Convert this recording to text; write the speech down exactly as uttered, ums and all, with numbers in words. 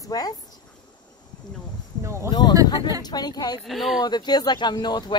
West? North. North. North. one hundred twenty k's north. It feels like I'm northwest.